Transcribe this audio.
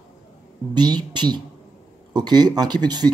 BP, okay, and keep it fixed.